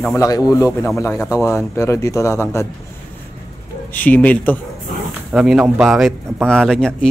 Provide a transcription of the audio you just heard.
Pinakamalaki ulo, pinakamalaki katawan, pero dito tatangkad. Shemale to. Alam niyo na kung bakit. Ang pangalan niya,